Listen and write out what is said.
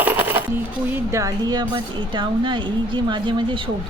Liquid dahlia, but এটাও না, এই যে মাঝে মাঝে সবজি।